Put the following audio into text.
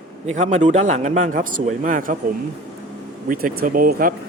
นี่ครับมาดูด้านหลังกันบ้างครับ สวยมากครับผม VTEC Turbo ครับ